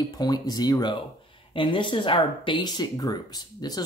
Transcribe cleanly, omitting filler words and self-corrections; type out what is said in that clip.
0. And this is our basic groups. This is